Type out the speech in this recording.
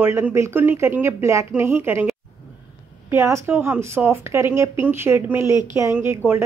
Golden बिल्कुल नहीं करेंगे, ब्लैक नहीं करेंगे। प्याज को हम सॉफ्ट करेंगे, पिंक शेड में लेके आएंगे, गोल्डन।